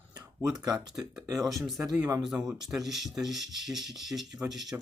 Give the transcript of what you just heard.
Łydka 8 serii i mamy znowu 40, 40, 30, 30, 20.